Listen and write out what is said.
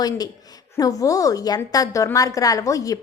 నువ్వు ఎంత దుర్మార్గురాలవో.